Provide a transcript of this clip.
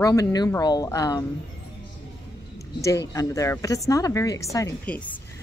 Roman numeral date under there, but it's not a very exciting piece.